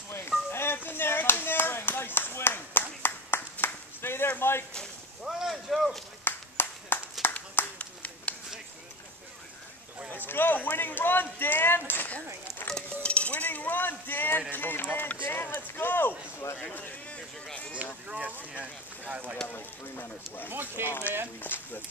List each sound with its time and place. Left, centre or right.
0.5 s a sound: left
0.7 s clapping: left
3.6 s a sound: left
4.4 s speech: left
5.2 s vehicle: centre
6.2 s clapping: left
7.8 s a sound: left
10.2 s speech: left
13.0 s cutlery: left
14.5 s speech: left
18.0 s speech: right
19.4 s speech: left
20.4 s speech: right
21.4 s speech: left